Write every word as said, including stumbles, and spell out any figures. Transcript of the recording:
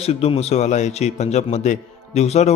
सिद्धू मुसेवाला याची पंजाबमध्ये दिवसाढवळ्या.